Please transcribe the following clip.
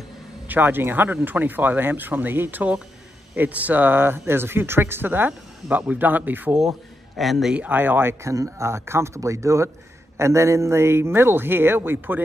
Charging 125 amps from the eTorque. It's there's a few tricks to that, but we've done it before and the AI can comfortably do it. And then in the middle here, we put